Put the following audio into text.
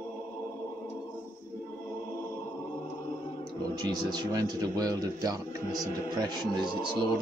Lord Jesus, you entered a world of darkness and oppression as its Lord.